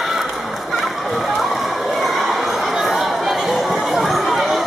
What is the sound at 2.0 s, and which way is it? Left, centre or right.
Chatter, centre.